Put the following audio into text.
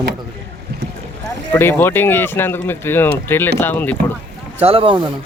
ఇప్పుడు ఈ బోటింగ్ చేసినందుకు మీకు థ్రిల్ ఎట్లా ఉంది ఇప్పుడు? చాలా బాగుందన్న.